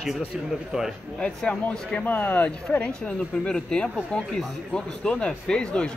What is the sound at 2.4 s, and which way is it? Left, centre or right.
Speech, left.